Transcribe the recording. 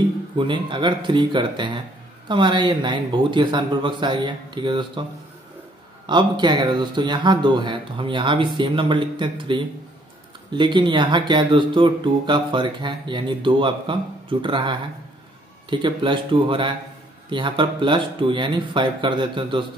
गुने अगर 3 करते हैं तो हमारा ये 9 बहुत ही आसान पूर्वक से आ गया। ठीक है दोस्तों, अब क्या कह रहा है दोस्तों, यहाँ 2 है तो हम यहाँ भी सेम नंबर लिखते हैं 3, लेकिन यहाँ क्या है दोस्तों 2 का फर्क है, यानी 2 आपका जुट रहा है। ठीक है, +2 हो रहा है, तो यहाँ पर +2 यानी 5 कर देते हैं दोस्तों।